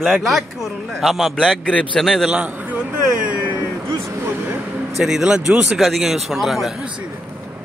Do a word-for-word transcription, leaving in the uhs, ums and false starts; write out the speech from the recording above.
Black black வரும்ல. ஆமாம், black grapes என்ன இதெல்லாம்? இது வந்து ஜூஸ் போகுது. சரி, இதெல்லாம் ஜூஸுக்கு அதிகம் யூஸ் பண்ணுறாங்க. ஜூஸ் இது.